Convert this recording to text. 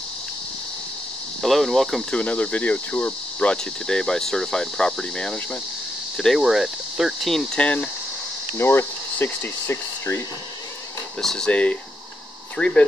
Hello and welcome to another video tour brought to you today by Certified Property Management. Today we're at 1310 North 66th Street. This is a three-bedroom.